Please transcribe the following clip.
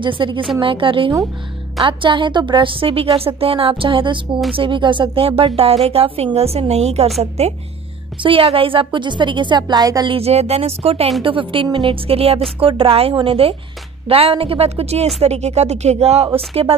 जिस तरीके से मैं कर रही हूँ। आप चाहें तो ब्रश से भी कर सकते हैं, आप चाहें तो स्पून से भी कर सकते हैं, बट डायरेक्ट आप फिंगर से नहीं कर सकते। सो या गाइज, आपको जिस तरीके से अप्लाई कर लीजिए। Then इसको 10 to 15 minutes के लिए आप इसको ड्राई होने दें। ड्राई होने के बाद कुछ ये इस तरीके का दिखेगा। उसके बाद।